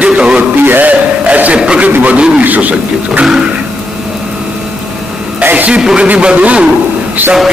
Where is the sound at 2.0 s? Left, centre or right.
Right.